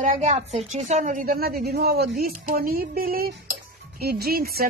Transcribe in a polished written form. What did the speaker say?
Ragazze, ci sono ritornati di nuovo disponibili i jeans.